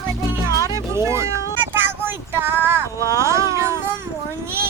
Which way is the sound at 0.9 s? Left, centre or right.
Right.